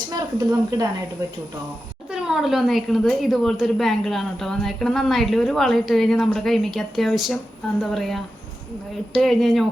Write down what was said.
ഇറക്കത്തിൽ നമുക്ക് ഇടാനായിട്ട് പറ്റും കേട്ടോ. അടുത്തൊരു മോഡൽ വന്നേക്കണത് ഇതുപോലത്തെ ഒരു ബാങ്കിളാണ് കേട്ടോ വന്നേക്കണത്. നന്നായിട്ടുള്ള ഒരു വള ഇട്ട് കഴിഞ്ഞാൽ നമ്മുടെ കൈമയ്ക്ക് അത്യാവശ്യം എന്താ പറയുക, ഇട്ട് കഴിഞ്ഞ് കഴിഞ്ഞാൽ.